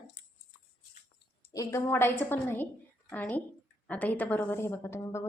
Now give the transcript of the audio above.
एकदम ओढायचं पण नाही. आणि आता इथं बरोबर हे बघा, तुम्ही बघू.